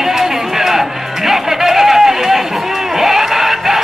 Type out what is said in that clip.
Mosusu nzela, yo kobela bato mosusu. Ona.